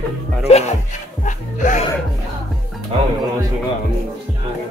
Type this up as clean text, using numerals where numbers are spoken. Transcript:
I don't know. I don't even know what's going on.